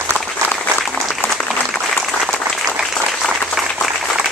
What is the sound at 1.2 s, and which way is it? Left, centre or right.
Applause, left.